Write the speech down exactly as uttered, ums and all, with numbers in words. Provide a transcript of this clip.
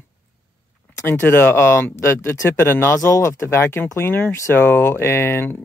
into the, um, the, the tip of the nozzle of the vacuum cleaner. So, and